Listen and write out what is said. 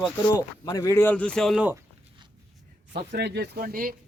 ఒక్కరు మన వీడియోలు చూసేవాళ్ళు సబ్స్క్రైబ్ చేసుకోండి.